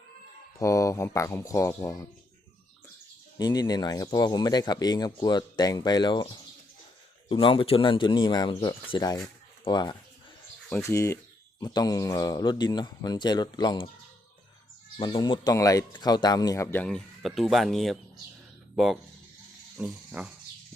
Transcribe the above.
พอหอมปากหอมคอพอครับ นิดๆหน่อยๆครับเพราะว่าผมไม่ได้ขับเองครับกลัวแต่งไปแล้ว ลูกน้องไปชนนั่นชนนี่มามันก็เสียดายครับเพราะว่า บางทีมันต้องรถดินเนาะมันไม่ใช่รถล่องครับ มันต้องมุดต้องอะไรเข้าตามนี่ครับ อย่างนี้ประตูบ้านนี้ครับ บอก นี่เอา